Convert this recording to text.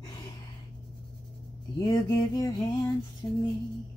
You give your hands to me.